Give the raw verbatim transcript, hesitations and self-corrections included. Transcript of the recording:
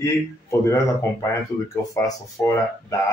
E poderás acompanhar tudo que eu faço fora da